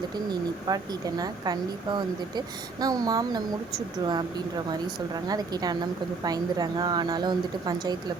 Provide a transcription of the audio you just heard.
வந்துட்டு நீ நிப்பாட்டிட்டேன்னா கண்டிப்பாக வந்துட்டு நான் உன் மாமனை முடிச்சுட்ருவேன் அப்படின்ற மாதிரி சொல்கிறாங்க. அதை கேட்ட அண்ணன் கொஞ்சம் பயந்துடுறாங்க. ஆனாலும் வந்துட்டு பஞ்சாயத்தில்.